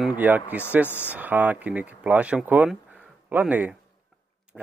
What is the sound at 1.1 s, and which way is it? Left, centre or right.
Speech, right.